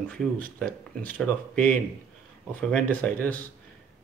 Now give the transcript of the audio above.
Confused that instead of pain of appendicitis,